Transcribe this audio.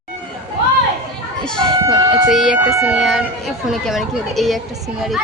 ইস, তো এই একটা সিনিয়র, এই ফোনে ক্যামেরা কি হলো, এই একটা সিনিয়র।